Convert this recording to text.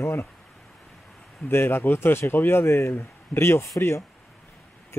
Bueno, del acueducto de Segovia, del Río Frío, que